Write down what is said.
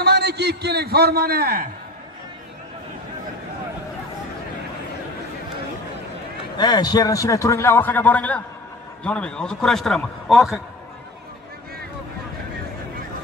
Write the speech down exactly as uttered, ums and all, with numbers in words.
Formani kiyib keling, formani. Ey, sherni shunday turinglar, orqaga boringlar. Jonibek, hozir kurashtiraman. Orqa.